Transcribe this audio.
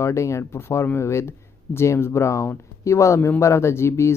Recording and performing with James Brown. He was a member of the GB's.